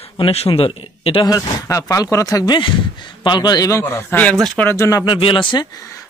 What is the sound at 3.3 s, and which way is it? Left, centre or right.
Speech, left.